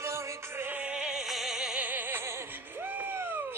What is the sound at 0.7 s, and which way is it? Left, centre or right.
Opera, centre.